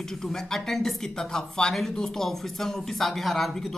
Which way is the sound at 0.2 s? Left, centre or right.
Centre.